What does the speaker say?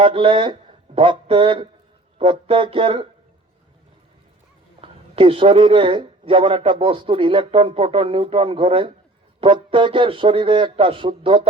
থাকলে ভক্তের প্রত্যেকের কি শরীরে যেমন একটা বস্তুর electron, proton, neutron ঘোরে, প্রত্যেকের শরীরে একটা শুদ্ধতা।